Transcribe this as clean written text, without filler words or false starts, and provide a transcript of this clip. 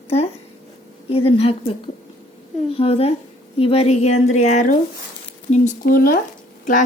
ಇದನ್ನ ಹಾಕಬೇಕು, ಹೌದಾ? ಇವರಿಗೆ ಅಂದ್ರೆ ಯಾರು? ನಿಮ್ಮ ಸ್ಕೂಲ ಕ್ಲಾಸ್.